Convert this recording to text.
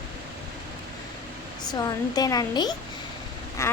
So అంతేనండి.